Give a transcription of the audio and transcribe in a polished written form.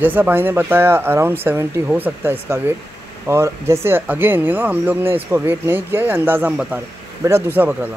जैसा भाई ने बताया अराउंड 70 हो सकता है इसका वेट। और जैसे अगेन हम लोग ने इसको वेट नहीं किया, ये अंदाज़ा हम बता रहे हैं। बेटा दूसरा बकरा लाओ।